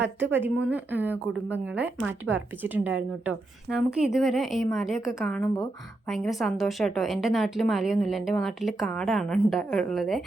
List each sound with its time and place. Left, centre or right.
0.2 s speech: centre